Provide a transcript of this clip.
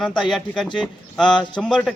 या ठिकाणचे 100%